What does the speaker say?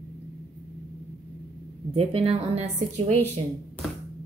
Dipping out on that situation.